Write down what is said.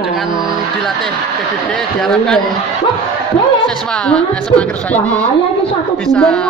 Dengan dilatih PBB diharapkan siswa SMA Negeri ini bisa.